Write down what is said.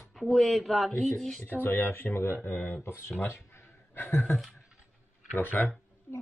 Pływa, widzisz to? Wiecie co, ja już nie mogę powstrzymać. Proszę.